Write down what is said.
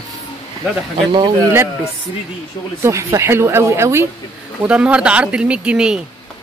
لا ده حاجات الله، كده ويلبس. 3D، شغل 3D. تحفة، حلو قوي قوي. وده النهارده عرض ال 100 جنيه.